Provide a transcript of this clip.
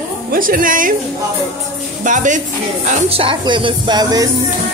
What's your name? Bobbit. I'm Chocolate, Miss Bobbit.